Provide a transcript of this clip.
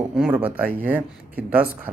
उम्र बताई है कि 10 खरब।